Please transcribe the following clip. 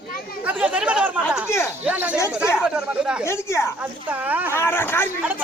அதுக்கு சரிப்பட்டு வர மாட்டான். அதுக்கு? ஏன்டா நீ சரிப்பட்டு வர மாட்டா? எதுக்கு? அதுக்கு தான். ஆடா, காரி.